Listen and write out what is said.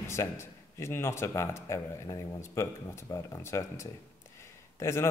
Which is not a bad error in anyone's book, not a bad uncertainty. There's another